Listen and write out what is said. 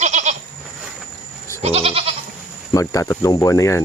So, magtatatlong buwan na yan.